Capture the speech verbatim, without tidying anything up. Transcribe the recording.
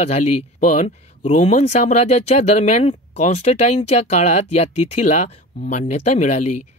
झाली, पण रोमन साम्राज्याच्या दरम्यान कॉन्स्टंटाईनच्या काळात या तिथीला मान्यता मिळाली.